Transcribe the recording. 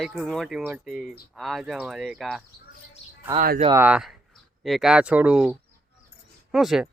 આખું મોટી મોટી. આ જો અમારે એક આ જો આ એક આ છોડું. શું છે?